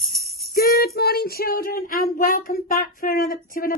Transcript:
Good morning, children, and welcome back to another.